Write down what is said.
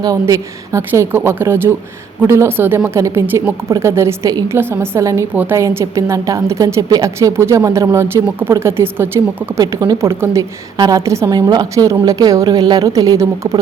ఉంది. అక్షయ్కు ఒకరోజు గుడిలో సోదెమ్మ కనిపించి ముక్కు పుడక ధరిస్తే ఇంట్లో సమస్యలన్నీ పోతాయని చెప్పిందంట. అందుకని చెప్పి అక్షయ్ పూజా మందిరంలోంచి ముక్కు పుడక తీసుకొచ్చి ముక్కుకు పెట్టుకుని పడుకుంది. ఆ రాత్రి సమయంలో అక్షయ్ రూమ్లోకి ఎవరు వెళ్ళారో తెలియదు. ముక్కు పుడక.